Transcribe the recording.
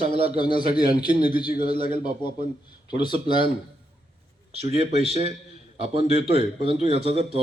चांगला करण्यासाठी आणखीन निधीची गरज लागेल. बापू, आपण थोडंसं प्लॅन, शेवटी हे पैसे आपण देतोय, परंतु याचा जर